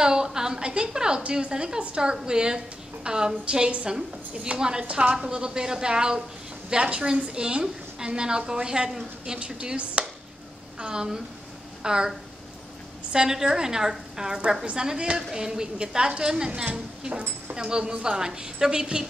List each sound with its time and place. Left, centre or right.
0.0 s a sound: centre
1.2 s a woman's voice: right
1.5 s a woman's voice: centre
4.8 s a woman's voice: right
13.1 s a woman's voice: centre